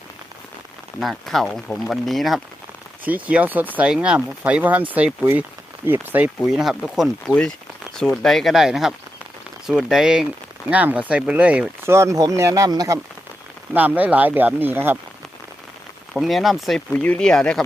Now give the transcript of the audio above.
นาข้าวของผมวันนี้นะครับ สีเขียวสดใสงาม ไผบ่ทันใส่ปุ๋ย รีบใส่ปุ๋ยนะครับ ทุกคน ปุ๋ยสูตรใดก็ได้นะครับ สูตรใดงามก็ใส่ไปเลย ส่วนผมแนะนำนะครับ น้ำหลายๆ แบบนี้นะครับ ผมแนะนำใส่ปุ๋ยยูเรียนะครับ